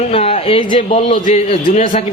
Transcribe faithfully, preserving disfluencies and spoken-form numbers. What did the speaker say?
এই যে বললো যে জুনিয়র সাকিব।